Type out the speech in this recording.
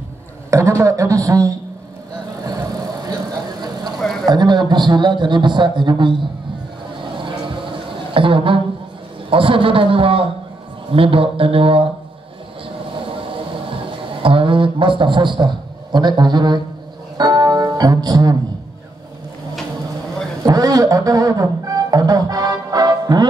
Ɛnwom a ɛdi so yi, ɛnwom a ɛdi so yi, Elijah na ebisa ɛnwom yi. Ɛyɛ nnwom. Ɔsɛ medɔ ne wa, medɔ ne wa. Ɔyɛ Master Foster, ɔne ɔyere wɔntie bi. Wei yɛ ɔdɔ ho nnwom, ɔdɔ.